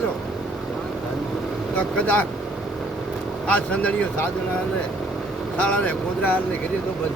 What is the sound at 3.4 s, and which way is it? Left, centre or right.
Speech, centre.